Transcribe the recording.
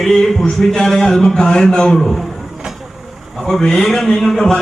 ചെടി പുഷ്പിച്ചാലേ അത് കായുണ്ടാവുള്ളൂ. അപ്പൊ വേഗം നിങ്ങൾക്ക്.